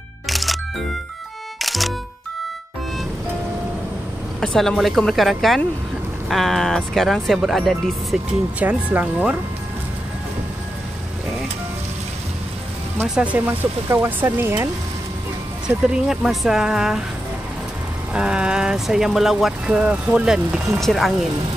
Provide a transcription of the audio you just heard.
Assalamualaikum rakan-rakan. Sekarang saya berada di Sekinchan, Selangor. Okay. Masa saya masuk ke kawasan ni kan, saya teringat masa saya melawat ke Holland di Kincir Angin.